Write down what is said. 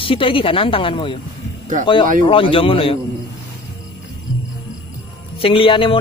Situ iki gak nantang kan mau ya. Koyo Gak, mlayu, mlayu, lonjong ngono ya. Mlayu. Sing liyane mau.